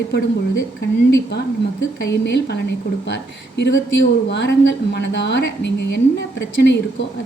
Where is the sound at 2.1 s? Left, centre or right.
Left.